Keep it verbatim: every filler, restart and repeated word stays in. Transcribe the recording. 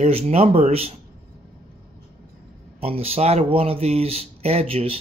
There's numbers on the side of one of these edges.